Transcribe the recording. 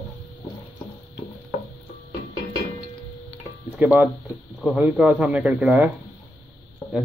इसके बाद इसको हल्का सा हमने कड़कड़ाया।